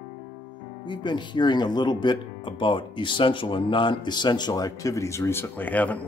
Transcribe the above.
We've been hearing a little bit about essential and non-essential activities recently, haven't